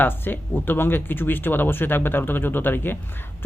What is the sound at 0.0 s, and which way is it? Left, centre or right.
Speech, left.